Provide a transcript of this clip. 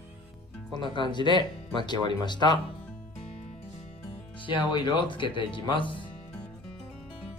こんな感じで巻き終わりました。シアオイルをつけていきます。